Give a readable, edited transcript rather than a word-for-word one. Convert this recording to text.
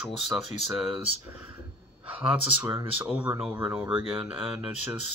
Stuff he says. Lots of swearing, just over and over and over again, and it's just.